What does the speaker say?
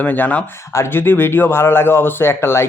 জানাও। আর যদি ভিডিও ভালো লাগে অবশ্যই একটা লাইক।